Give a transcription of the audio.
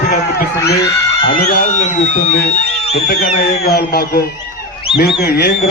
కనిపిస్తుంది, అనురాగం కనిపిస్తుంది. ఇంతకన్నా ఏం కావాలి మాకు? మీకు ఏం?